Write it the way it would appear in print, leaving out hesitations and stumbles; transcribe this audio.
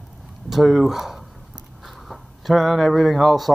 To turn everything else